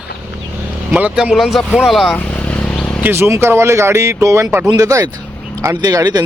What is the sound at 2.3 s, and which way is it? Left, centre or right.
Vehicle, centre.